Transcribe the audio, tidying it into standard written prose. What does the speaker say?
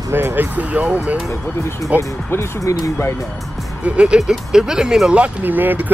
Man, 18-year-old, man. Like, what do this shoe mean to you? What does this shoe mean to you right now? It really mean a lot to me, man, because.